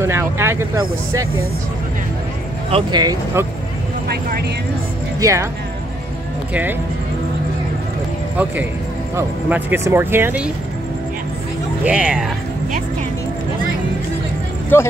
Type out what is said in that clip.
So now Agatha was second. Okay. Okay. By Guardians. Yeah. Okay. Okay. Oh, I'm about to get some more candy? Yes. Yeah. Yes, candy. Go ahead.